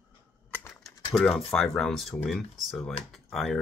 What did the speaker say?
Put it on 5 rounds to win. So like